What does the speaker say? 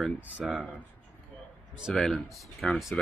Surveillance, counter surveillance.